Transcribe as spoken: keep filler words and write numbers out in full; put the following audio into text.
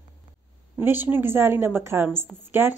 Ve şunun güzelliğine bakar mısınız? Gerçekten.